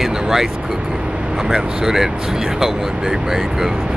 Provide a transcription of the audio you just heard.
In the rice cooker. I'm gonna have to show that to y'all one day, man, because